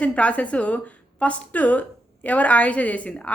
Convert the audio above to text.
Process first ఎవరు? ఆయిషా చేసింది.